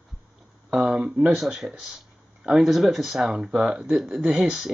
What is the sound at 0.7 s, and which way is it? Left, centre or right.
Speech, centre.